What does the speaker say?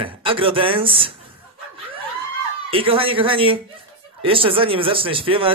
Agrodance. I kochani, kochani, jeszcze zanim zacznę śpiewać,